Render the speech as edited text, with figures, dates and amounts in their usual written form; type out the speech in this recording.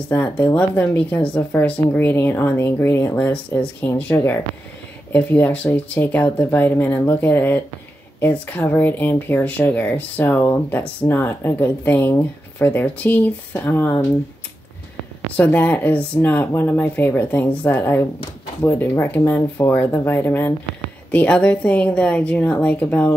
That they love them because the first ingredient on the ingredient list is cane sugar. If you actually take out the vitamin and look at it, it's covered in pure sugar. So that's not a good thing for their teeth. So that is not one of my favorite things that I would recommend for the vitamin. The other thing that I do not like about